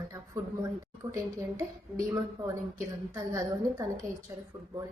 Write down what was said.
Food monitor. ఇంకోటి ఏంటి అంటే డీమాన్ పవన్ ఇంక ఇదంతా కాదు అని తనకే ఇచ్చాడు ఫుడ్ మానిటర్.